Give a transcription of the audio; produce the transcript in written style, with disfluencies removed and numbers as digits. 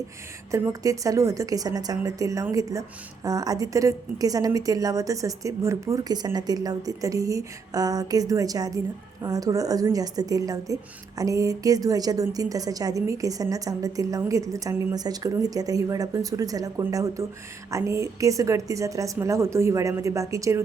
तर मग तेच चालू होतं. केसांना चांगलं तेल लावून घेतलं. आधी तर केसांना मी तेल लावतच असते, भरपूर केसांना तेल लावते, तरीही केस धुवायच्या आधी ना थोडं अजून जास्त तेल लावते. आणि केस धुवायच्या 2-3 तासाच्या आधी मी केसांना चांगलं तेल लावून घेतलं, चांगली मसाज करून घेतली. आता हिवाळा पण सुरू झाला, कोंडा होतो आणि केस गळतीचा त्रास मला होतो हिवाळ्यामध्ये. बाकीचे.